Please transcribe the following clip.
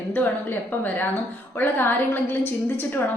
എന്ത് വേണമെങ്കിലും എപ്പം വരാമെന്നും ഉള്ള കാര്യങ്ങളെങ്കിലും ചിന്തിച്ചിട്ട് വേണം.